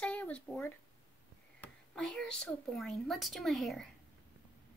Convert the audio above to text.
Say I was bored. My hair is so boring. Let's do my hair.